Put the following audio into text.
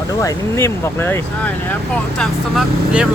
ด้วยนิ่มๆบอกเลย ใช่แล้วเบาะจากสำนักเรียบ